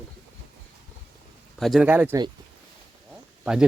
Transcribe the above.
18 కాయలు వచ్చినాయి. 18.